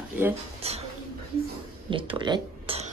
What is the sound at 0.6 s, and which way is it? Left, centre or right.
Speech, centre.